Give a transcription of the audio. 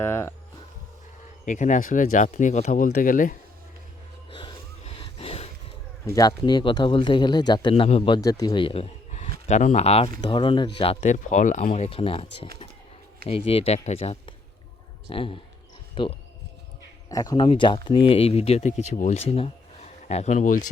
এখানে আসলে জাত নিয়ে কথা বলতে গেলে, জাতের নামে বজ্জাতি হয়ে যাবে, কারণ 8 ধরনের জাতের ফল আমার এখানে আছে। এই যে এটা একটা জাত, হ্যাঁ। তো এখন আমি জাত নিয়ে এই ভিডিওতে কিছু বলছি না, এখন বলছি।